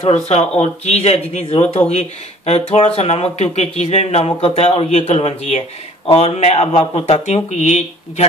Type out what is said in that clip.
थोड़ा सा और चीज़ है जितनी ज़रूरत होगी, थोड़ा सा नमक क्योंकि चीज़ में भी नमक होता है, और ये कलौंजी है। और मैं अब आपको बताती हूँ कि ये।